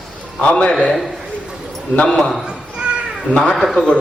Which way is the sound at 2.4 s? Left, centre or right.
Right.